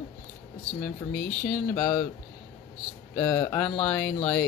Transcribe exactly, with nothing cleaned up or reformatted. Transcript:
With some information about uh, online, like.